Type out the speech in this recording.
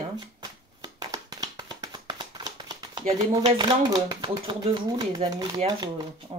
Hein. Il y a des mauvaises langues autour de vous, les amis vierges, en